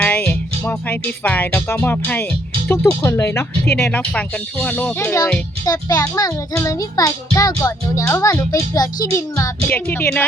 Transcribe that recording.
มอบให้พี่ฟายแล้วก็มอบให้ทุกๆคนเลยเนาะที่ได้รับฟังกันทั่วโลกเลย แต่แปลกมากเลยทำไมพี่ไฟถึงกล้ากอดหนูเนี่ยเพราะว่าหนูไปเกลือขี้ดินมา เกียรติที่ดินนะ